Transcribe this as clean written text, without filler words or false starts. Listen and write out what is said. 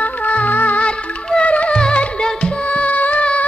Ngarandakan.